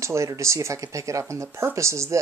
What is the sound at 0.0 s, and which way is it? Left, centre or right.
Speech, right.